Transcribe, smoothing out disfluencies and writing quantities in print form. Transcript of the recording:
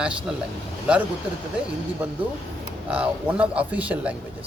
National language ಎಲ್ಲರಿಗೂ ಗೊತ್ತಿರುತ್ತದೆ. ಹಿಂದಿ ಬಂದು one of official languages.